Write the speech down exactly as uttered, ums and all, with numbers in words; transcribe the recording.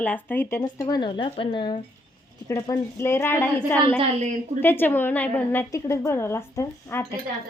असतं इथे नसतं बनवलं, पण अं, तिकडं पण लय राडा ही चाललाय, त्याच्यामुळे नाही बनणार, तिकडेच बनवलं असतं आता.